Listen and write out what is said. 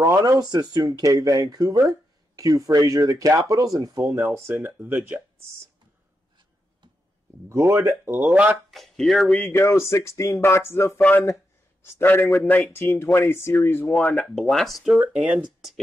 Toronto, Sassoon K, Vancouver, Q Frazier, the Capitals, and Full Nelson, the Jets. Good luck. Here we go, 16 boxes of fun, starting with 1920 Series 1 Blaster and